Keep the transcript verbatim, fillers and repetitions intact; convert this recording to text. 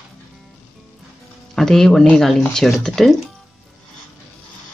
அதே ஒன்றே கால் இன்ச்சு எடுத்துட்டு.